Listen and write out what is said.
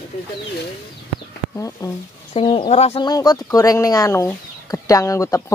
Heeh. Sing ora seneng kok digoreng ning anu, gedang nganggo tepung.